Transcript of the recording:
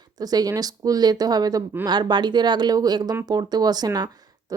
তো সেই জন্য স্কুল যেতে হবে। তো আর বাড়িতে রাখলেও একদম পড়তে বসে না। তো।